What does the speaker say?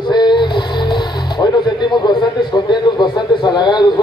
Hoy nos sentimos bastante contentos, bastante halagados.